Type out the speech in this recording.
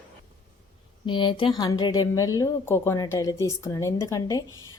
నేనైతే 100 ml coconut oil తీసుకున్నాను. ఎందుకంటే